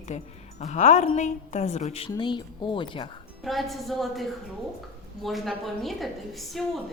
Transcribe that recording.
Гарний та зручний одяг. Працю золотих рук можна помітити всюди.